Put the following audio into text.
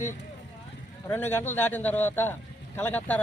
2 గంటలు దాటిన తర్వాత కలకత్తా.